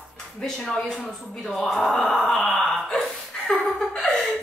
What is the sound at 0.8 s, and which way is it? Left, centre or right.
Speech, centre.